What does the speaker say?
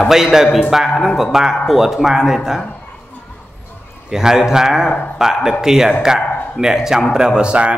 អ្វីដែលពិបាកហ្នឹង ពិបាកពួកអាត្មានេះតា គេហៅថាបដគិហកៈ អ្នកចាំព្រះវស្សា។